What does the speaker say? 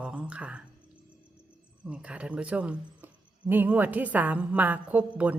2 ค่ะ นี่ค่ะท่านผู้ชม นี่งวดที่ 3 มาครบบน